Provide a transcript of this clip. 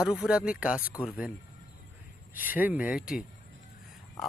উপরে আপনি কাজ করবেন সেই মেয়েটি।